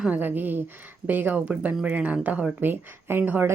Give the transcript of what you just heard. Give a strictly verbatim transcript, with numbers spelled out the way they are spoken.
ಹಾಗಾಗಿ ಬೇಗ ಹೋಗ್ಬಿಟ್ಟು ಬಂದುಬಿಡೋಣ ಅಂತ ಹೊರಟ್ವಿ. ಆ್ಯಂಡ್ ಹೊರಡ.